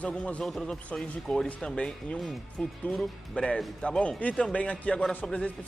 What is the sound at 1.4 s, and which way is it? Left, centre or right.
Speech, centre.